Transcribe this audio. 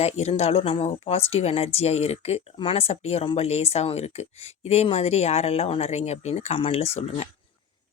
இருந்தாலும் நம்ம பாசிட்டிவ் எனர்ஜியாக இருக்குது. மனசு அப்படியே ரொம்ப லேசாகவும் இருக்குது. இதே மாதிரி யாரெல்லாம் உணர்றீங்க அப்படின்னு கமெண்டில் சொல்லுங்கள்.